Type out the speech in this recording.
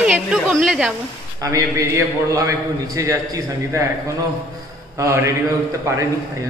একটু কমলে যাব। আমি বেরিয়ে পড়লাম, একটু নিচে যাচ্ছি। সঙ্গীতা এখনো রেডি হয়ে উঠতে পারেনি, তাই।